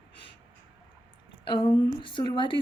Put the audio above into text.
सुरुवाती.